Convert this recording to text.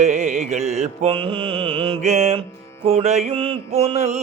பொங்க குடையும் புனல்.